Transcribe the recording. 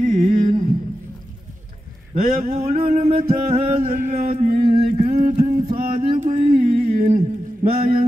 ويقولون متى هذا الوعد إن كنتم صادقين. ما.